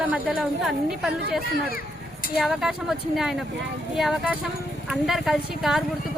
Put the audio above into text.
మధ్యలో ఉంటూ అన్ని పనులు చేస్తున్నాడు. ఈ అవకాశం వచ్చింది ఆయనకు. ఈ అవకాశం అందరు కలిసి కారు గుర్తుకు.